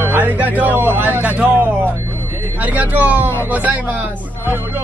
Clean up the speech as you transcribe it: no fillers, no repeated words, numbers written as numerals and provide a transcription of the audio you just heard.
Arigato, arigato. Arigato gozaimasu.